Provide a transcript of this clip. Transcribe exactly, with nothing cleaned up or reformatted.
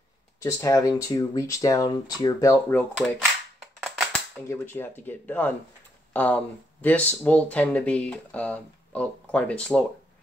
Just having to reach down to your belt real quick and get what you have to get done. Um, this will tend to be uh, quite a bit slower.